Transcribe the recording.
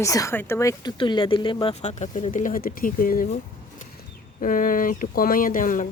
হয়তো বা একটু তুলে দিলে বা ফাঁকা করে দিলে হয়তো ঠিক হয়ে যাব। একটু কমাইয়া দেওয়ান লাগবে।